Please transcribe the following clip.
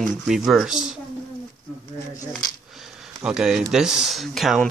Reverse. Okay, this counts.